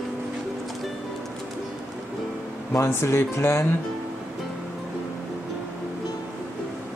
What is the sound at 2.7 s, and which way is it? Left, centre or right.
Speech, left.